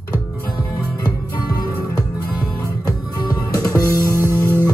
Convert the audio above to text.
(no speech)